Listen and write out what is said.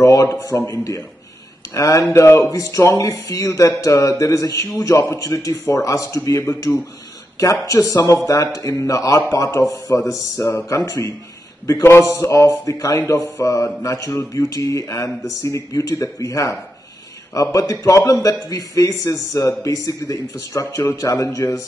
Abroad from India. And we strongly feel that there is a huge opportunity for us to be able to capture some of that in our part of this country because of the kind of natural beauty and the scenic beauty that we have. But the problem that we face is basically the infrastructural challenges.